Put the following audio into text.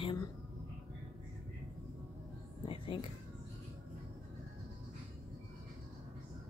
Him, I think.